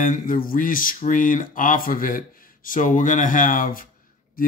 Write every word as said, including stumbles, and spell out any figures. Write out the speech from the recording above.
The rescreen off of it. So we're gonna have the